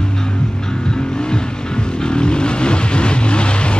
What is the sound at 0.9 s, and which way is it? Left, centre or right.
Vehicle, centre.